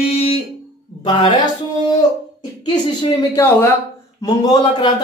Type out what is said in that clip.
1221 ईस्वी में क्या होगा, मंगोल आक्रांता।